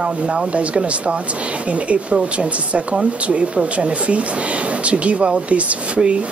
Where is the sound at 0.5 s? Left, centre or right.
Right.